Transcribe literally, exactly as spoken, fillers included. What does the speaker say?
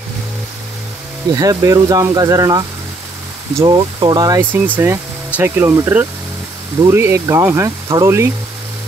यह बेरूजाम का झरना जो टोडा राय सिंह से छः किलोमीटर दूरी एक गांव है थड़ोली।